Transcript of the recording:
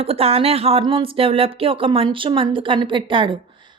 తానే హార్మోన్స్ డెవలప్కి ఒక మంచి మందు కనిపెట్టాడు.